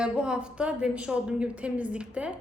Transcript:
Bu hafta demiş olduğum gibi temizlikte.